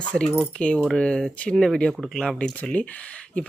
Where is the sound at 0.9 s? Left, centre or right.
Centre.